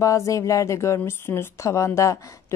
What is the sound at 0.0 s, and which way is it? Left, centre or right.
A woman's voice, left.